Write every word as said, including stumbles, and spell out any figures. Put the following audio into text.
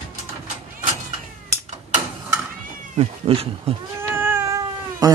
嗯，没事。哎。